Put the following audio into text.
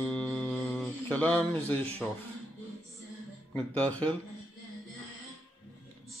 الكلام مش زي الشوف من الداخل.